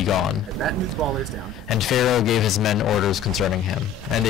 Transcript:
Gone. That moves ballers down. And Pharaoh gave his men orders concerning him, and